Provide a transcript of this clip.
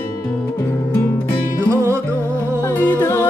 Відгодуй.